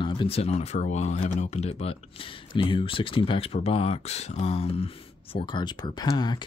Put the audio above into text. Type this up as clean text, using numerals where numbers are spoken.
I've been sitting on it for a while. I haven't opened it, but anywho, 16 packs per box, 4 cards per pack.